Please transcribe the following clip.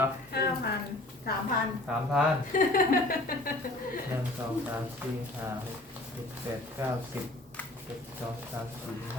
5,000 3,000 3,000 1 2 3 4 5 6 7 8 9 10 1 2 3 4